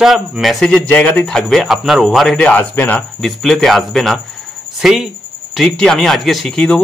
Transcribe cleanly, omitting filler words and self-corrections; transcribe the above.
মেসেজের জায়গাতেই থাকবে, আপনার ওভারহেডে আসবে না, ডিসপ্লেতে আসবে না। সেই ট্রিকটি আমি আজকে শিখিয়ে দেবো।